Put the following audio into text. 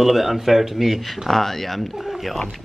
A little bit unfair to me. Yeah, I'm